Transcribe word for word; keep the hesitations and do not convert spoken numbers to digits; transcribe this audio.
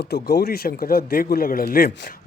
ಮತ್ತು ಗೌರಿಶಂಕರ ದೇಗುಲಗಳಲ್ಲಿ.